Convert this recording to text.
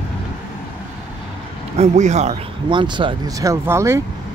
And we are, one side is Hell Valley.